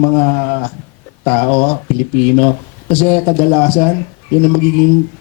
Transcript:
Mga tao, Pilipino. Kasi kadalasan, yun ang magiging